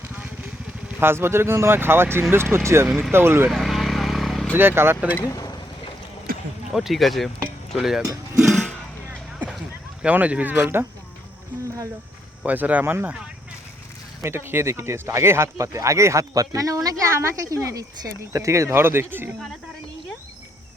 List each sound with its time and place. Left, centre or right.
0.9 s speech: right
2.8 s speech: centre
3.1 s speech: right
3.5 s vehicle: centre
4.5 s speech: right
5.2 s speech: left
6.7 s speech: centre
10.0 s speech: centre
12.5 s speech: centre
14.2 s speech: right